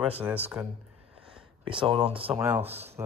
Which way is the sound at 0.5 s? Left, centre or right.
Centre.